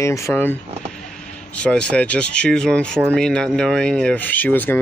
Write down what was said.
Came from. So I said, just choose one for me, not knowing if she was going